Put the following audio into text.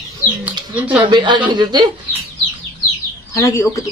Sabi ano dito eh. Halagi okay.